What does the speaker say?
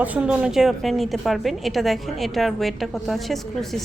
পছন্দ অনুযায়ী আপনি নিতে পারবেন। এটা দেখেন, এটার ওয়েটটা কত আছে, স্ক্রু।